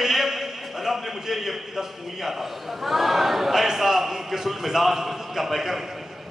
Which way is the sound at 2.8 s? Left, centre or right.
Centre.